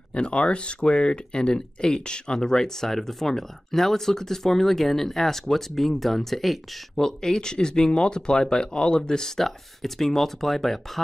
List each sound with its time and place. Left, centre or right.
0.1 s speech: left; by 6.6 s centre
7.0 s speech: centre
9.4 s speech: centre